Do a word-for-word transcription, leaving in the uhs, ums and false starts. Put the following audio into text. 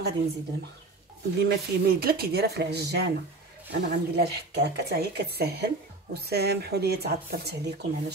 غادي نزيد الماء. اللي ما فيه ما يدلك يديرها في العجانه، أنا غندير لها الحكاكه حتى هي كتسهل. وسامحوا لي تعطلت عليكم على.